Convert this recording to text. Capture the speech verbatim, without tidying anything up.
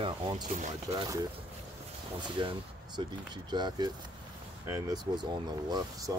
Yeah, onto my jacket. Once again, Sedici jacket, and this was on the left side.